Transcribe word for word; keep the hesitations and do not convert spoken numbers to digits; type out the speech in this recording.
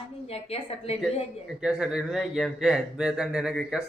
Cassette લઈને વહી ગયા. કેસેટ લઈને વહી ગયા એમ કે બે ત્રણ દી નકરી.